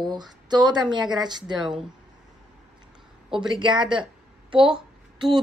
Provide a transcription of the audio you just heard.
Toda a minha gratidão. Obrigada por tudo.